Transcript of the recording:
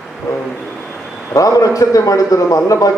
ರಾಮರಕ್ಷತೆ ಮಾಡಿದ್ದು ನಮ್ಮ ಅನ್ನಭಾಗ್ಯ.